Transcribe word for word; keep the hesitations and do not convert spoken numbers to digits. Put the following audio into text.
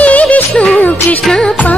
Vishnu Krishna.